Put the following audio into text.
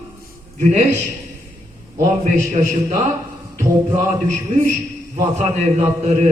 Güneş 15 yaşında toprağa düşmüş vatan evlatları.